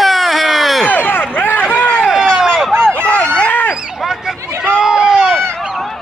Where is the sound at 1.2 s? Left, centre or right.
Left.